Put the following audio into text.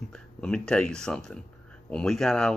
Let me tell you something. When we got our